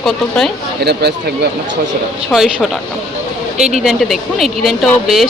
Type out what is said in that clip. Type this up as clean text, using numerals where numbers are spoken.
কত প্রাইস? এটা প্রাইস থাকবে আপনার 600 টাকা। 600 টাকা। এই ডিজাইনটা দেখুন, এই ডিজাইনটাও বেশ।